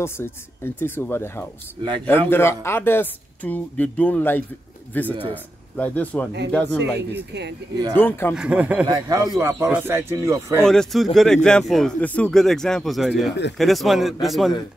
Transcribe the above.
It and takes over the house. Like and there are others too, they don't like visitors. Yeah. Like this one, he doesn't like visitors. Don't come to my house. Like how you are parasiting your friend. Oh, there's two good examples. There's two good examples right here. Okay, this one.